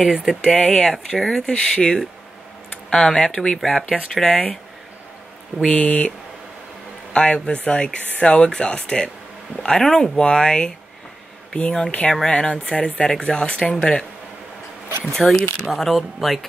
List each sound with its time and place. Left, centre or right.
0.4 s speech: centre
0.9 s speech: centre
4.3 s speech: left
5.7 s a man's voice: left
15.1 s speech: centre